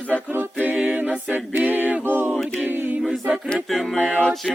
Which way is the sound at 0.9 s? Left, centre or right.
Right.